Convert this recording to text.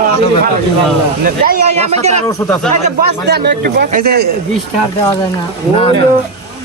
এই যে 20 টাকা দেওয়া যায় না।